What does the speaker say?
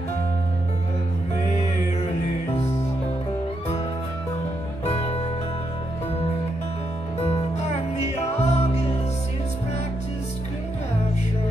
Let me release. And the August is practiced compassion.